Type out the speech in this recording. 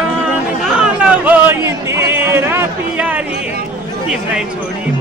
नलौ हो इन्दिरा पियारी तिमीलाई छोडी।